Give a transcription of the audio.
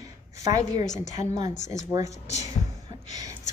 5 years and 10 months is worth